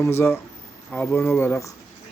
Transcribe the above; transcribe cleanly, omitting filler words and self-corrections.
Kanalımıza abone olarak.